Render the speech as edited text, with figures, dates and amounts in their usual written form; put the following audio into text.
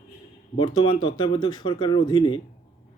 বর্তমান তত্ত্বাবধায়ক সরকারের অধীনে।